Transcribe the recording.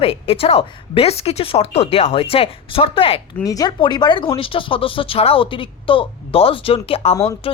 এছাড়াও বেশ কিছু শর্ত দেওয়া হয়েছে। শর্ত 1, নিজের পরিবারের ঘনিষ্ঠ সদস্য ছাড়া অতিরিক্ত 10 জনকে আমন্ত্রণ।